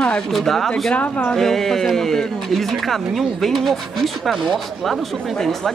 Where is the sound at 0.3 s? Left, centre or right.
Centre.